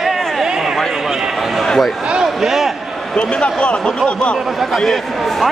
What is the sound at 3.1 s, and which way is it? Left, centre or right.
Speech, left.